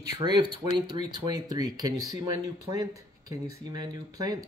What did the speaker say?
Tray of 2323. Can you see my new plant? Can you see my new plant?